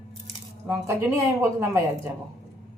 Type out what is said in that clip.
লঙ্কার জন্যই আমি বলছিলাম বাজার যাবো।